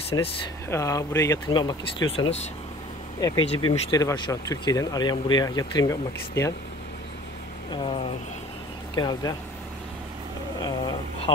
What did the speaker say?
Buraya yatırım yapmak istiyorsanız epeyce bir müşteri var şu an Türkiye'den arayan, buraya yatırım yapmak isteyen. Genelde.